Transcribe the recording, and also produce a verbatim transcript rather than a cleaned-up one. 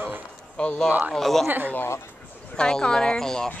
A lot, a lot, a lot. Hi, Connor. A lot.